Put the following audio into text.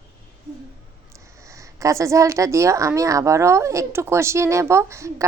কাঁচা ঝালটা দিয়ে আমি আবারও একটু কষিয়ে নেব।